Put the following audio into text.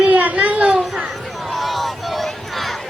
เรียนนั่งลงค่ะ